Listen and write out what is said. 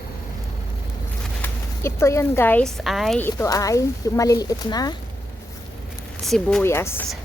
Ito yun guys, ito ay yung maliliit na sibuyas.